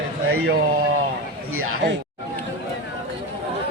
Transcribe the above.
ಅಯ್ಯೋ, ಯಾವ.